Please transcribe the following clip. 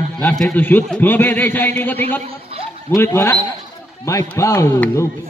Last 10 to shoot. Providencia, inikot-ikot. Ngunit wala. May foul. Oops.